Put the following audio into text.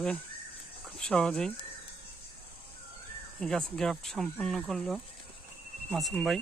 খুব সহজেই এই গাছ গ্রাফট সম্পন্ন করলো মাসুম ভাই।